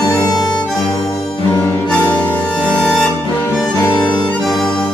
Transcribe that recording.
(no speech)